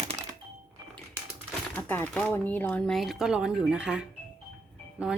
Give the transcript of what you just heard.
อากาศก็วันนี้ร้อนไหมก็ร้อนอยู่นะคะ ร้อน